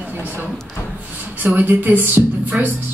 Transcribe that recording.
I think so. So we did this, the first.